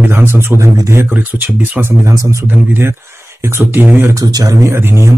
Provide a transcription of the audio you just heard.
संविधान संशोधन विधेयक और 126वां संविधान संशोधन विधेयक, 103वीं और 104वीं अधिनियम।